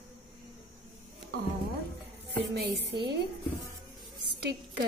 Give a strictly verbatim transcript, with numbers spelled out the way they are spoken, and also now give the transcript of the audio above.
और फिर मैं इसे स्टिक कर।